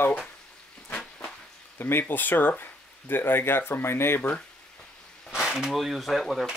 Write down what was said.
The maple syrup that I got from my neighbor, and we'll use that with our